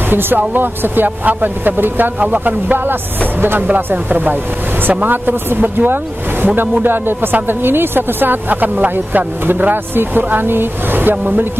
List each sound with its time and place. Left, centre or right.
0.1 s speech: right